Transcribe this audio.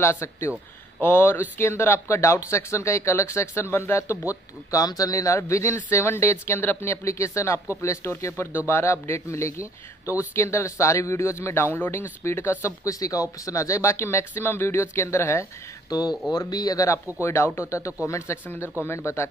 ला सकते हो। और उसके अंदर आपका डाउट सेक्शन का एक अलग सेक्शन बन रहा है, तो बहुत काम चलने लगा है। With in 7 days के अंदर अपनी एप्लीकेशन आपको प्ले स्टोर के ऊपर दोबारा अपडेट मिलेगी। तो उसके अंदर सारे वीडियोज़ में डाउनलोडिंग स्पीड का सब कुछ का ऑप्शन आ जाए। बाकी मैक्सिमम वीडियोज़ के अंदर है। तो और भी अगर आपको कोई डाउट होता है तो कमेंट सेक्शन के अंदर कमेंट बता।